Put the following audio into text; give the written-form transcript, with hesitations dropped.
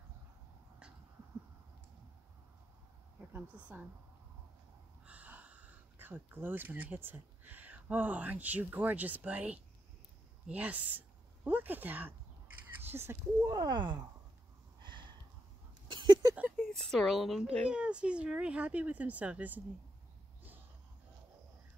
Here comes the sun. Look how it glows when it hits it. Oh, aren't you gorgeous, buddy? Yes. Look at that. It's just like, whoa. He's swirling them too. Yes, he's very happy with himself, isn't he?